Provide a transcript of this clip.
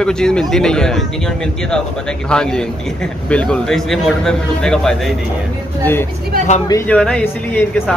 कोई चीज़ मिलती नहीं है। मिलती नहीं, और मिलती है तो आपको पता है कितनी हाँ जी मिलती है। बिल्कुल। तो इसलिए मोटर पे रुकने का फायदा ही नहीं है। जी हम भी जो है ना इसलिए इनके साथ।